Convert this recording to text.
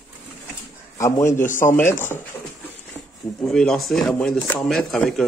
À moins de 100 mètres, vous pouvez lancer à moins de 100 mètres avec